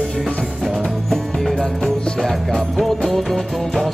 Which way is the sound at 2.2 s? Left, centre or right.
Centre.